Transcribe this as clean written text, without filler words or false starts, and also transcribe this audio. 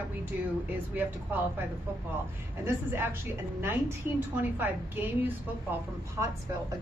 We do is we have to qualify the football. And this is actually a 1925 game use football from Pottsville, a